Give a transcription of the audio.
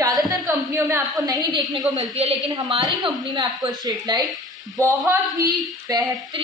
ज़्यादातर कंपनियों में आपको नहीं देखने को मिलती है, लेकिन हमारी कंपनी में आपको स्ट्रीट लाइट बहुत ही बेहतरीन।